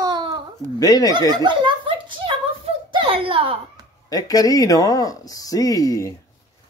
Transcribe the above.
Bene. Guarda quella faccina paffuttella! È carino? Sì.